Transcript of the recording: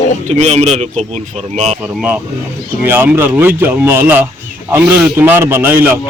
তুমি আমরা কবুল ফরমা ফরমা। তুমি আমরা রই যাও মাওলা, আমরা তোমার বানাইলা।